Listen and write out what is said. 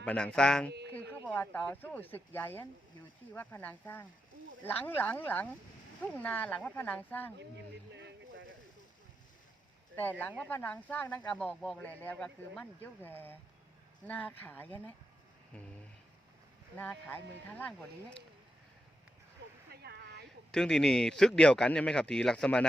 พระนางสร้าง คือเขาบอกว่าต่อสู้ศึกใหญ่นั้นอยู่ที่วัดพระนางสร้าง หลังทุ่งนาหลังวัดพระนางสร้าง แต่หลังวัดพระนางสร้างนั้นก็บอกเลยแล้วก็คือมันอยู่แก่ นาขายนะ นาขายเมืองท่าล่างพอดี ถึงที่นี่ซึกเดียวกันใช่ไหมครับที่ลักษณะ